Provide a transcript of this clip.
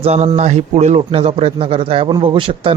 जणांनाही पुढे लोटण्याचा प्रयत्न करत आहे. आपण बघू शकता.